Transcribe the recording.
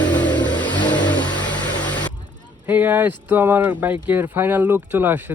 Hey guys, তো আমার বাইকের ফাইনাল লুক চলে আসছে।